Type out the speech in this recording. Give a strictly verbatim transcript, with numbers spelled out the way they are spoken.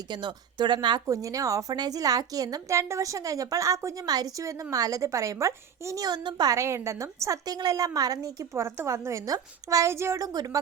തുടർന്ന് ആ കുഞ്ഞിനെ ഓർഫനേജിലാക്കിയെന്നും രണ്ടു വർഷം കഴിഞ്ഞപ്പോൾ ആ കുഞ്ഞ് മരിച്ചുവെന്നും മാലതി പറയുമ്പോൾ ഇനിയൊന്നും പറയേണ്ടെന്നും സത്യങ്ങളെല്ലാം മറനീക്കി പുറത്തു വന്നുവെന്നും വൈജയോടും കുടുംബ.